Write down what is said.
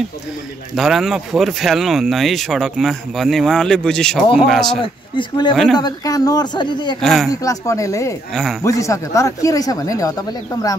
धरानमा फोहोर फ्याल्नुहुन्न है सडकमा भन्ने उहाँहरूले बुझिसक्नु भएको छ। स्कुलले पनि तपाईँको कहाँ नर्सरी एक क्लास दुई क्लास पढ्नेले बुझिसक्यो। तर के रहेछ भने नि तपाईँले एकदम राम्रो।